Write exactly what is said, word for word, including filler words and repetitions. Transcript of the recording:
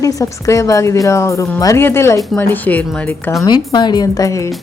Subscribe ಆಗಿದ್ದೀರಾ ಅವರು ಮರ್ಯಾದೆ ಲೈಕ್ ಮಾಡಿ, ಶೇರ್ ಮಾಡಿ, ಕಮೆಂಟ್ ಮಾಡಿ ಅಂತ ಹೇಳಿ.